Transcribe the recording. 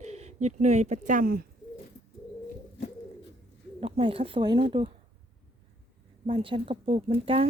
หยุดเหนื่อยประจำ ดอกไม้เขาสวยเนาะดู บ้านฉันก็ปลูกเหมือนกั